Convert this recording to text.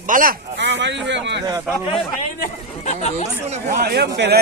Bala. એમ.